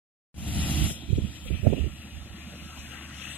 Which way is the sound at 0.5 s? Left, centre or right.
Left.